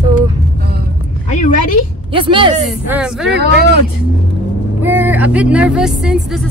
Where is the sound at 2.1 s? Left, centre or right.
Centre.